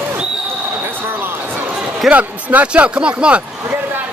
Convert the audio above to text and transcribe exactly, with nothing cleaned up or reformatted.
That's her line. Get up. Match up. Come on, come on.